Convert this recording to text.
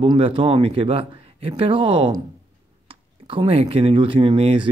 Bombe atomiche, e però com'è che negli ultimi mesi